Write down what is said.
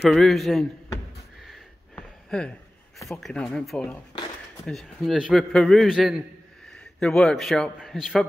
Perusing. Hey, fucking hell, don't fall off. As we're perusing the workshop, it's